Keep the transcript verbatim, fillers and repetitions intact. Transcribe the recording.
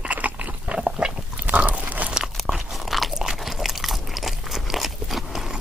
(no speech)